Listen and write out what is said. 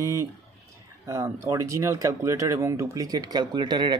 Original calculator এবং duplicate ক্যালকুলেটরের।